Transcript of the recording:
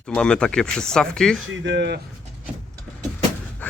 Tu mamy takie przystawki. See the.